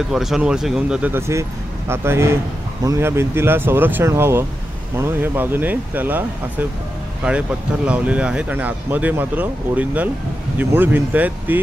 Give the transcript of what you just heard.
वर्षानुवर्ष घेऊन जाते तसे आता हे म्हणून ह्या भिंतीला संरक्षण व्हावं म्हणून हे बाजूने त्याला असे काळे पत्थर लावलेले आहेत आणि आतमध्ये मात्र ओरिजिनल जी मूळ भिंत आहे ती.